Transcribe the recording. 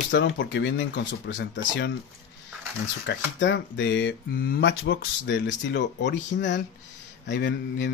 Gustaron porque vienen con su presentación en su cajita de Matchbox del estilo original. Ahí viene.